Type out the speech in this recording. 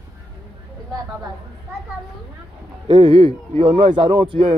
Hey, hey, your noise, I don't want to hear.